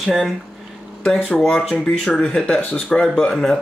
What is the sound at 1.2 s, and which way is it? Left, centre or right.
Speech, centre.